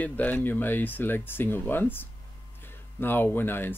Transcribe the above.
Then you may select single ones. Now when I